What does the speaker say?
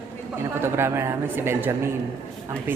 Yan ang photographer namin, si Benjamin. Ang